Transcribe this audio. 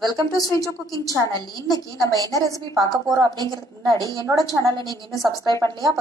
Welcome to Sriju cooking channel. இன்னைக்கு நம்ம என்ன ரெசிபி பார்க்க போறோம் அப்படிங்கிறதுக்கு முன்னாடி என்னோட சேனலை நீங்க இன்னும் சப்ஸ்கிரைப் பண்ணலையா?